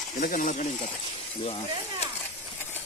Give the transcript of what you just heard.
எனக்கு நல்லா பின்னாடி காட்டு. இதுவா?